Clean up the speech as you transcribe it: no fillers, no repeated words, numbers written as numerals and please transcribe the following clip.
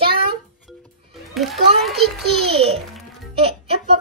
じゃん、離婚危機。やっぱ。